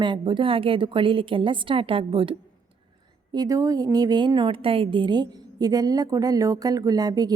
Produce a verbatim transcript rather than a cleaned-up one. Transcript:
ಆಗ್ಬೋದು, ಹಾಗೆ ಅದು ಕೊಳಿಲಿಕ್ಕೆಲ್ಲ ಸ್ಟಾರ್ಟ್ ಆಗ್ಬೋದು. ಇದು ನೀವೇನು ನೋಡ್ತಾ ಇದ್ದೀರಿ, ಇದೆಲ್ಲ ಕೂಡ ಲೋಕಲ್ ಗುಲಾಬಿ.